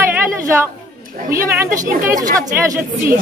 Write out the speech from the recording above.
يعالجها، وهي ما عندهاش الإمكانيات باش غتعالج هاد السيد.